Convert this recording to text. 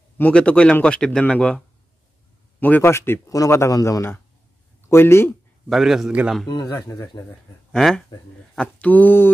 মুখে তো কইলাম কষ্টিপ দেন না গো, মুখে কষ্টিপ কোনো কথা কন যাব না, কইলি ভাবির কাছে গেলাম। হ্যাঁ, আর তুই।